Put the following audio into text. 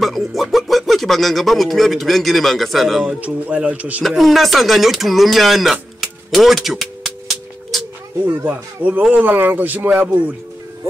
Weki banganga bamutumia bitu byangene manga sana. Elo cho. Nasanganya otuno myana. Ocho. Ungwa. Obe banganga shimo ya buli.